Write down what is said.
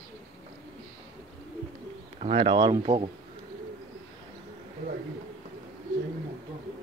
Vamos a grabar un poco.